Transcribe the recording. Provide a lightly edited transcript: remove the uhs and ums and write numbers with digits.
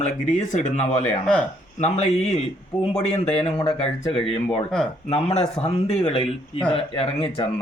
Greece ഇടുന്ന പോലെയാണ്. നമ്മൾ ഈ പൂമ്പൊടിയും തേനും കൂടെ കഴിച്ചു കഴിയുമ്പോൾ നമ്മുടെ സന്ധികളിൽ ഇത് ഇറങ്ങിച്ചെന്ന്.